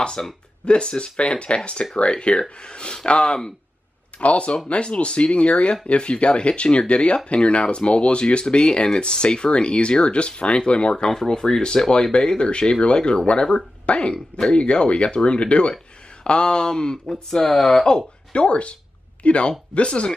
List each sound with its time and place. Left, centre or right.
0.2 s speech: left
11.1 s speech: centre
17.1 s speech: centre
17.8 s speech: left